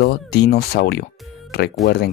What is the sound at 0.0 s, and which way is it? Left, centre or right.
Speech, left.